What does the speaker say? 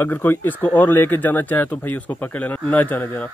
अगर कोई इसको और लेके जाना चाहे तो भाई उसको पकड़ लेना, ना जाने देना।